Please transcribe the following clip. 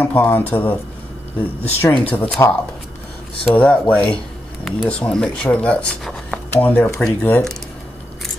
Tampon to the string to the top. So that way, you just want to make sure that's on there pretty good.